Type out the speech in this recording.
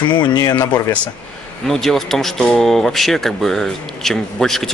Почему не набор веса? Ну, дело в том, что вообще, как бы, чем больше